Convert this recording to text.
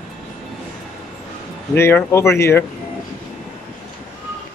Here, over here.